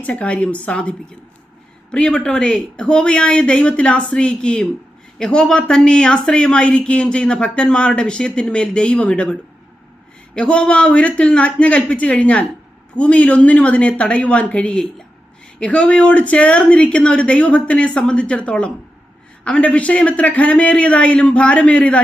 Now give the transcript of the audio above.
കാര്യം സാധിപ്പിക്കുന്നു. പ്രിയപ്പെട്ടവരെ, യഹോവയായ ദൈവത്തിൽ ആശ്രയിക്കുകയും യഹോവ തന്നെ ആശ്രയമായിരിക്കുകയും ചെയ്യുന്ന ഭക്തന്മാരുടെ വിഷയത്തിന്മേൽ ദൈവം ഇടപെടും. യഹോവ ഉയരത്തിൽ നിന്ന് ആജ്ഞ കൽപ്പിച്ചു കഴിഞ്ഞാൽ ഭൂമിയിൽ ഒന്നിനും അതിനെ തടയുവാൻ കഴിയുകയില്ല. യഹോവയോട് ചേർന്നിരിക്കുന്ന ഒരു ദൈവഭക്തനെ സംബന്ധിച്ചിടത്തോളം അവന്റെ വിഷയം എത്ര ഘനമേറിയതായാലും ഭാരമേറിയതായാലും.